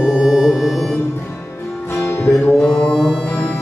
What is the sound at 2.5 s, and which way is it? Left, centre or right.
Music, centre.